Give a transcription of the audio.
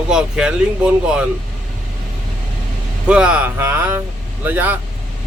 ประกอบแขนลิงก์บนก่อน เพื่อหาระยะ